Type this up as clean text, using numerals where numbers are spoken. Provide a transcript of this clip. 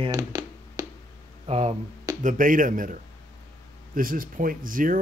And the beta emitter. This is 0.0.